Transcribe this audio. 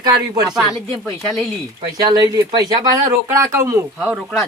આપણે કરવી પડશે. આલી જ દે, પૈસા લઈ લઈએ. પૈસા લઈ લે, પૈસા પાછા રોકડા કહું હું. હા, રોકડા.